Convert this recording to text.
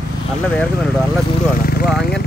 നല്ല വേർക്കുന്നുണ്ട്, നല്ല ചൂടുമാണ്. അപ്പോൾ അങ്ങനത്തെ.